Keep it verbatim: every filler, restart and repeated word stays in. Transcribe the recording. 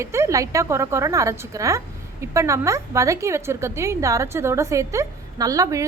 லைட்டாக கொர கொரன்னு அரைச்சிக்கிறேன். இப்போ நம்ம வதக்கி வச்சுருக்கிறதையும் இந்த அரைச்சதோடு சேர்த்து நல்லா விழு.